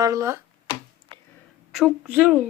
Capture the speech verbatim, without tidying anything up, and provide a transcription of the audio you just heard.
Çok güzel oldu.